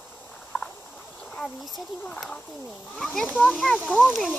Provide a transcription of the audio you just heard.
Abby, you said you won't copy me. This rock has gold in it.